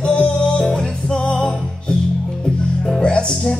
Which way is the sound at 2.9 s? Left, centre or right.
Left.